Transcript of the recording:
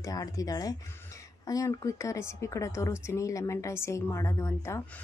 ಆಡ್ತಿದ್ದಾಳೆ. ಹಾಗೆ ಒಂದು quick recipe ಕೂಡ ತೋರಿಸ್ತೀನಿ, ಲೆಮನ್ ರೈಸ್ ಹೇಗೆ ಮಾಡೋದು ಅಂತ.